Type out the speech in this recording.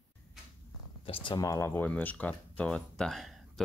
Tästä samalla voi myös katsoa, että